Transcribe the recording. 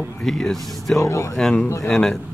He is still in it.